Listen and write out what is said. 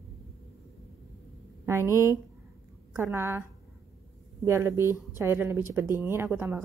Nah, ini karena biar lebih cair dan lebih cepat dingin, aku tambahkan.